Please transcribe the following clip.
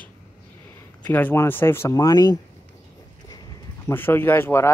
If you guys want to save some money, I'm going to show you guys what